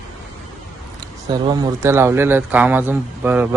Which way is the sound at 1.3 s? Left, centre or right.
Centre.